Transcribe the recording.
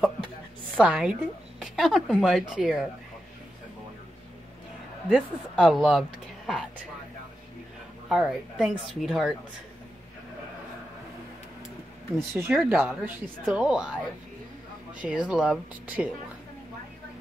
Upside down in my chair. This is a loved cat. All right, thanks, sweethearts. This is your daughter. She's still alive. She is loved too.